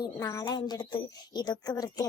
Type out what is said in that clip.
നാളെ എന്റെ അടുത്ത് ഇതൊക്കെ വൃത്തി.